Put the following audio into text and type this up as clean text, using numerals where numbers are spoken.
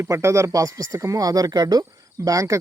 పట్టాదారు పాస్ పుస్తకము, Aadhaar card, bank.